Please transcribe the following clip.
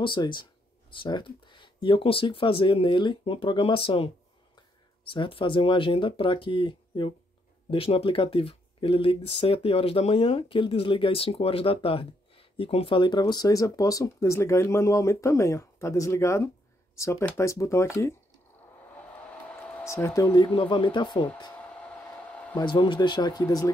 Vocês, certo? E eu consigo fazer nele uma programação, certo? Fazer uma agenda para que eu deixe no aplicativo que ele ligue de 7 horas da manhã, que ele desligue às 5 horas da tarde. E como falei para vocês, eu posso desligar ele manualmente também, ó. Tá desligado. Se eu apertar esse botão aqui, certo? Eu ligo novamente a fonte. Mas vamos deixar aqui desligado.